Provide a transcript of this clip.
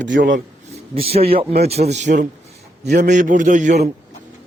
Diyorlar. Bir şey yapmaya çalışıyorum. Yemeği burada yiyorum.